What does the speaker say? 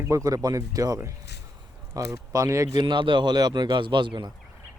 একবার করে পানি দিতে হবে। আর পানি একদিন না দেওয়া হলে আপনার গাছ বাঁচবে না।